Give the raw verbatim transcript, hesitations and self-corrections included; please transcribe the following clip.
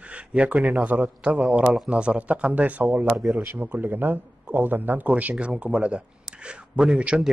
Yakuniy nazoratda va oraliq nazoratda qanday savollar berilishi mumkinligini oldindan ko'rishingiz mumkin bo'ladi. Buning uchun.